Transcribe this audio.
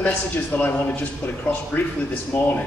Messages that I want to just put across briefly this morning.